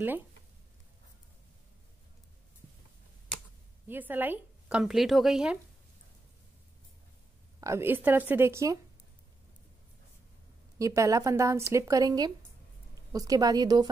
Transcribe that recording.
लें। ये सिलाई कंप्लीट हो गई है। अब इस तरफ से देखिए, ये पहला फंदा हम स्लिप करेंगे, उसके बाद ये दो।